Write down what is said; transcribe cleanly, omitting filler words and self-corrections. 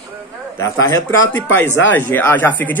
Tá, retrato e paisagem, já fica de